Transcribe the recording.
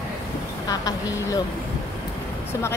Nakakahilo. Sumakit.